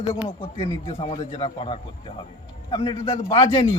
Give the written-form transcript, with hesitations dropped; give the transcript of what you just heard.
দেখুন, ওপর থেকে নির্দেশ আমাদের যেটা করার করতে হবে। আপনি এটা তাহলে বাজে নিয়ম।